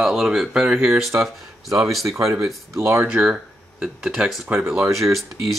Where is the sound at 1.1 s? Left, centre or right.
Right.